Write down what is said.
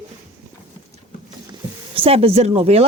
В себе зерно вила.